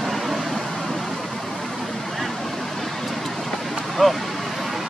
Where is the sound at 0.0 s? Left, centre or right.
Centre.